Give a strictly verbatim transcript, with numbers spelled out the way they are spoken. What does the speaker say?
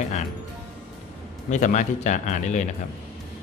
อ่าน ไม่สามารถที่จะอ่านได้เลยนะครับ